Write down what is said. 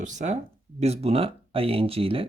Biz buna ing ile.